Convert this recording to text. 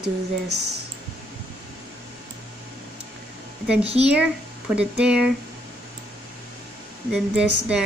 Do this. Then here, put it there. Then this there.